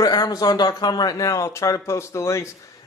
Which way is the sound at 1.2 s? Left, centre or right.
Left.